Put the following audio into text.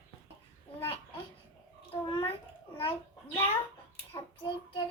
তোমার লাইক দাও, সাবস্ক্রাইব।